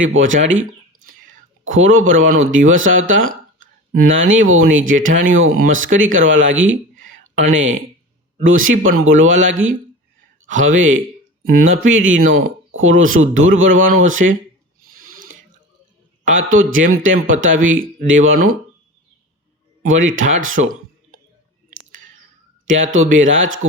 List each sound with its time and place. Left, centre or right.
0.0 s speech: right
14.8 s a sound: right
16.3 s speech: right
19.9 s speech: right
22.6 s speech: right